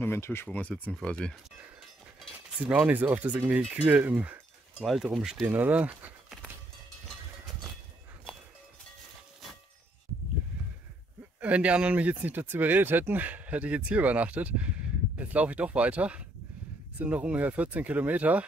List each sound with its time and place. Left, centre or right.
0.0 s speech: left
0.5 s speech: left
2.6 s speech: right
5.5 s speech: right
8.3 s livestock: left
11.4 s speech: right